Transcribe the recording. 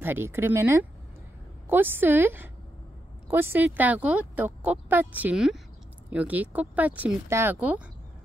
그러면은 꽃을 따고 또 꽃받침, 여기 꽃받침 따고.